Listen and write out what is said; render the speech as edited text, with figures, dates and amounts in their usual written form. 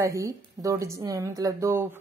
ही दो, मतलब दो।